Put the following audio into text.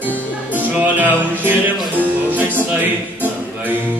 Žolę užžėlė vaikožaislai, langai.